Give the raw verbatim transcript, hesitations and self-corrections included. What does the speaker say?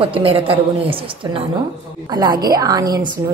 కొత్తిమీర తరుగును వేసేస్తున్నాను. అలాగే ఆనియన్స్ను.